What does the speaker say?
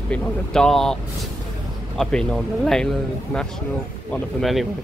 I've been on the Dart, I've been on the Leyland National, one of them anyway.